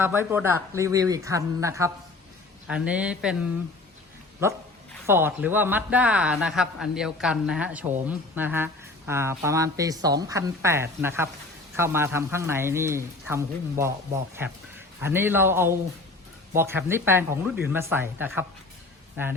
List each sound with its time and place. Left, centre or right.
0.0 s speech: centre
5.0 s speech: centre
15.0 s speech: centre